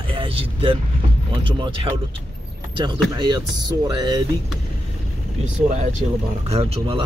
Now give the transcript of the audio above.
رائعة جدا، وأنتم تحاولوا تاخذوا معايا الصورة هذه بسرعة البرق. ها أنتم.